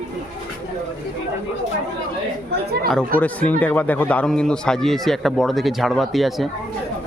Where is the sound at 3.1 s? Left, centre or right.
Centre.